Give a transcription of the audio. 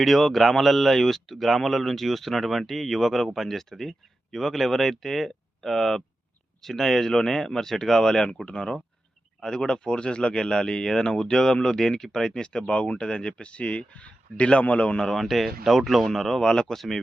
Video గ్రామాల నుంచి చూస్తున్నటువంటి యువకులకు పనిచేస్తుంది. యువకులు ఎవరైతే చిన్న ఏజ్లోనే మరి సెట్ కావాలి అనుకుంటున్నారో, అది కూడా ఫోర్సెస్లోకి వెళ్ళాలి, ఏదైనా ఉద్యోగంలో దేనికి ప్రయత్నిస్తే బాగుంటుంది అని చెప్పేసి డిలామాలో ఉన్నారో, అంటే డౌట్లో ఉన్నారో వాళ్ళ కోసం ఈ.